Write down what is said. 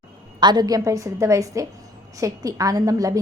ఆరోగ్యంపై శ్రద్ధ వహిస్తే శక్తి, ఆనందం.